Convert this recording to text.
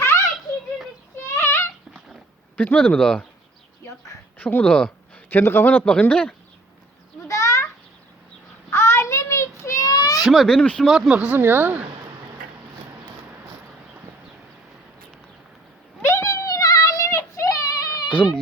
Herkesin için. Bitmedi mi daha? Yok. Çok mu daha? Kendi kafana at bakayım bir. Bu da alem için. Simay, benim üstüme atma kızım ya. Benim yine alem için. Kızım.